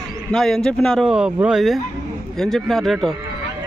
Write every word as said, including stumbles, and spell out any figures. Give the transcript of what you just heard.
నా ఏం చెప్పినారు బ్రో? ఇది ఏం చెప్పినారు రేటు?